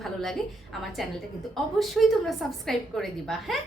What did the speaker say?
ভালো লাগে আমার চ্যানেলটা কিন্তু অবশ্যই তোমরা সাবস্ক্রাইব করে দিবা, হ্যাঁ।